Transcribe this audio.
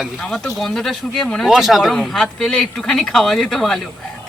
আমার তো গন্ধটা শুকিয়ে মনে হচ্ছে গরম ভাত পেলে একটুখানি খাওয়া যেত ভালো।